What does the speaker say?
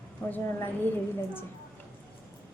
ওই জন্য লাগিয়ে হেভি লাগছে।